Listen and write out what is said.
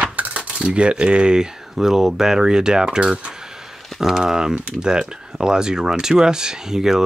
You get a little battery adapter that allows you to run 2S. You get a